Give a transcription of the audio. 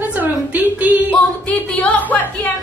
Sobre Umtiti. Umtiti, ojo aquí.